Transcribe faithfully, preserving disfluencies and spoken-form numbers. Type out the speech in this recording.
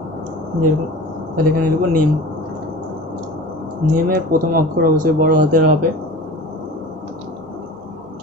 যেরকম তাহলে এখানে লিখবো নেম। নেমের প্রথম অক্ষর অবশ্যই বড় হাতের হবে।